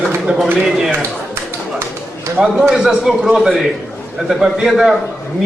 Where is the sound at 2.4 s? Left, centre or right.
Centre.